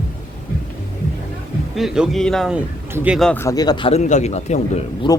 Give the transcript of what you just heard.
여기랑 두 개가 가게가 다른 가게 같아, 형들. 물어.